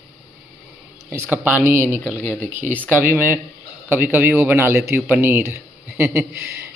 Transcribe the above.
इसका पानी ये निकल गया, देखिए। इसका भी मैं कभी कभी वो बना लेती हूँ पनीर।